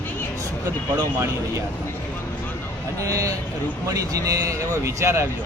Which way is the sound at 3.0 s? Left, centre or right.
Right.